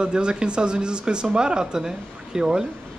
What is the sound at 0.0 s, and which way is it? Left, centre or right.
A man's voice, right.